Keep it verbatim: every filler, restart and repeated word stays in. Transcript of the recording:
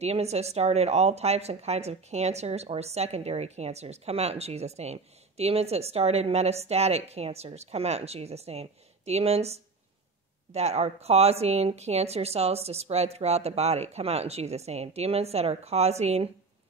Demons that started all types and kinds of cancers or secondary cancers, come out in Jesus' name. Demons that started metastatic cancers, come out in Jesus' name. Demons that are causing cancer cells to spread throughout the body, come out in Jesus' name. Demons that are causing